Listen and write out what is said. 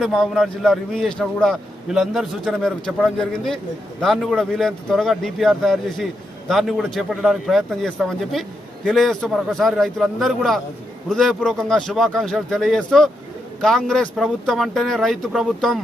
మహబూబ్నగర్ జిల్లా రివ్యూ చేసినప్పుడు కూడా వీళ్ళందరి సూచన మేరకు చెప్పడం జరిగింది. దాన్ని కూడా వీలైనంత త్వరగా డిపిఆర్ తయారు చేసి దాన్ని కూడా చేపట్టడానికి ప్రయత్నం చేస్తామని చెప్పి తెలియజేస్తూ మరొకసారి రైతులందరూ కూడా హృదయపూర్వకంగా శుభాకాంక్షలు తెలియజేస్తూ, కాంగ్రెస్ ప్రభుత్వం అంటేనే రైతు ప్రభుత్వం.